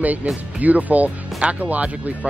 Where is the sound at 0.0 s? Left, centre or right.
Right.